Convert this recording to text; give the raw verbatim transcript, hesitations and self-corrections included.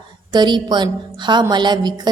तरी पण हा मला विकत.